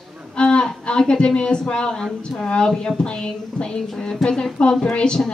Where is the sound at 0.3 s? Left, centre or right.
Left.